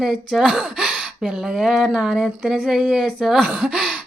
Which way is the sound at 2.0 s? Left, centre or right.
Centre.